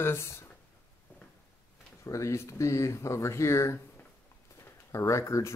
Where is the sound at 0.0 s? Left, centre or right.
Left.